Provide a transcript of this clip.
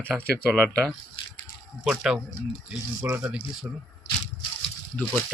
থাকছে তলাটা, উপরটা, এই গলাটা দেখি সরু, দুপাট্টা।